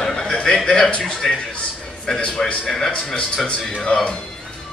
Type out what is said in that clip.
But they have two stages at this place, and that's Miss Tootsie.